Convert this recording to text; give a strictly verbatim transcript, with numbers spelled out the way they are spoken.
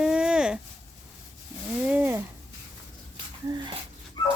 อ เออ